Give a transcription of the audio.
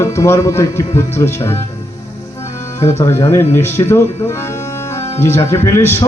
তোমার মতো একটি পুত্র চাই। কেন তারা জানেন নিশ্চিত যে যাকে পেলে।